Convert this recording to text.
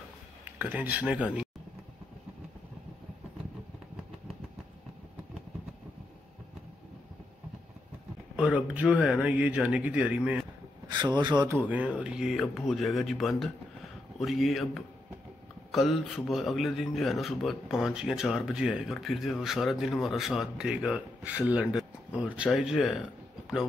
करें जिसने खानी। और अब जो है ना ये जाने की तैयारी में 7:15 हो गए हैं और ये अब हो जाएगा जी बंद। और ये अब कल सुबह अगले दिन जो है ना सुबह 5 या 4 बजे आएगा और फिर जो है वो सारा दिन हमारा साथ देगा सिलेंडर। और चाय जो है अपना।